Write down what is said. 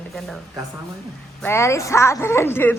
കണ്ടോ, വേറെ സാധനം ഉണ്ട്.